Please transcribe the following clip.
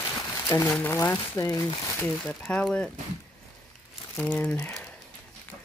And then the last thing is a palette, and